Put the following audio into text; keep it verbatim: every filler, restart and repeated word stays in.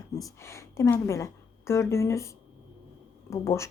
Deməli belə, gördüyünüz bu boş.